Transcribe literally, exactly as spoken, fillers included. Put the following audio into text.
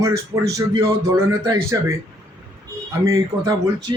কংগ্রেস পরিষদীয় দলনেতা হিসাবে আমি এই কথা বলছি।